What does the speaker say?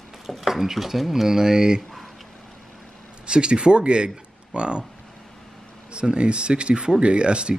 That's interesting. And then a 64 gig. Wow. Sent a 64 gig SD